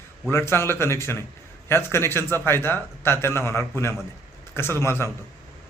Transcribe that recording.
उलट चांगलं कनेक्शन आहे. ह्याच कनेक्शनचा फायदा तात्यांना होणार पुण्यामध्ये. कसं तुम्हाला सांगतो.